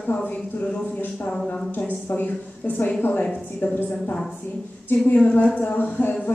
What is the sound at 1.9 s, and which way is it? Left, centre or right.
A woman's voice, left.